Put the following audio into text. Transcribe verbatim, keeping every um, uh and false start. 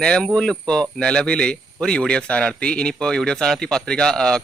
നിലമ്പൂരിൽ ഇപ്പോൾ നിലവിൽ ഒരു U D F സ്ഥാനാർത്ഥി, ഇനിയിപ്പോൾ U D F സ്ഥാനാർത്ഥി പത്രിക ആ,